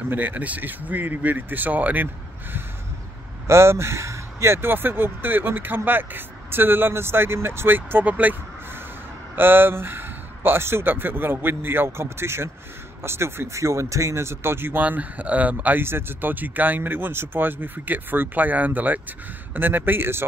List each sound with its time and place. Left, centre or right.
0.1 s speech: right
3.4 s speech: right